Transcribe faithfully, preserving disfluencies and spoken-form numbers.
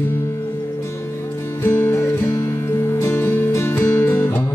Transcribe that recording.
(no speech)